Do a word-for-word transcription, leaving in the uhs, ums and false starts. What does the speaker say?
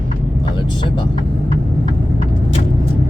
Ale trzeba.